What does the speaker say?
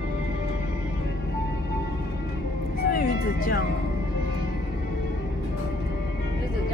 是不是鱼子酱啊？鱼子酱。